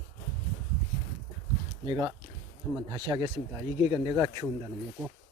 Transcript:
내가 한번 다시 하겠습니다. 이게 내가 키운다는 거고.